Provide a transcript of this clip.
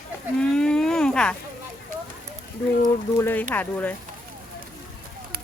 อืมค่ะ ดูเลยค่ะ ดูเลย